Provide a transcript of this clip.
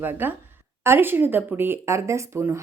ಇವಾಗ ಅರಿಶಿಣದ ಪುಡಿ ಅರ್ಧ ಸ್ಪೂನು.